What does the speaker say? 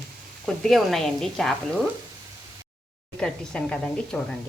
కొద్దిగా ఉన్నాయండి చేపలు. కట్టేసాను కదండి, చూడండి.